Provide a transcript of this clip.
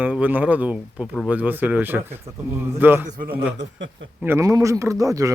Винограду попробувати Васильовича. Трахаться, тому займайтесь виноградом. Ні, ну ми можемо продати вже.